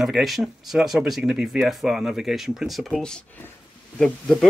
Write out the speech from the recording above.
Navigation. So that's obviously going to be VFR navigation principles. The book.